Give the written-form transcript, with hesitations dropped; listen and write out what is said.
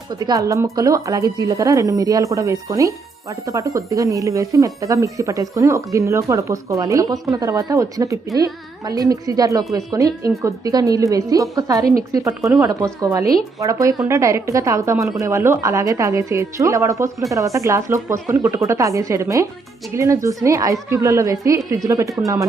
కొద్దిగా అల్లం ముక్కలు, అలాగే జీలకర్ర, 2 మిరియాలు కూడా వేసుకొని వాటితో పాటు కొద్దిగా నీళ్లు వేసి మెత్తగా మిక్సీ పట్టేసుకొని ఒక గిన్నెలోకి వడపోసుకోవాలి. వడపోసుకున్న తర్వాత వచ్చిన పిప్పిని మళ్ళీ మిక్సీ జార్లోకి వేసుకొని ఇంకొద్దిగా నీళ్లు వేసి ఒక్కసారి మిక్సీ పట్టుకొని వడపోసుకోవాలి. వడపోయకుండా డైరెక్ట్గా తాగుతాం అనుకునే వాళ్ళు అలాగే తాగేసేయచ్చు. ఇలా వడపోసుకున్న తర్వాత గ్లాస్లోకి పోసుకొని గుట్టగుట్ట తాగేసేయడమే. మిగిలిన జ్యూస్ని ఐస్ క్యూబ్లలో వేసి ఫ్రిడ్జ్లో పెట్టుకున్నామంటే.